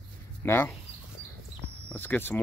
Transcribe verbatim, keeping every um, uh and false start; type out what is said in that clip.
Now, let's get some